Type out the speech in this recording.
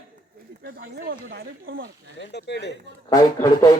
काय खडकाई.